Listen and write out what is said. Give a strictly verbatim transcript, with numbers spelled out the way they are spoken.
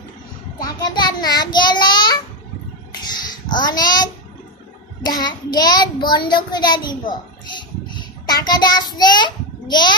টাকাটা না গেলে অনেক গেট বন্ধ করে দিব। টাকাটা আসলে গেট।